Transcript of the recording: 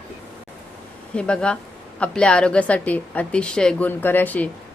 हे बघा, आपल्या आरोग्यासाठी अतिशय गुणकारी अशी.